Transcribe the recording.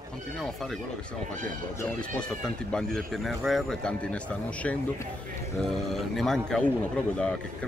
Continuiamo a fare quello che stiamo facendo, abbiamo risposto a tanti bandi del PNRR, tanti ne stanno uscendo, ne manca uno proprio da che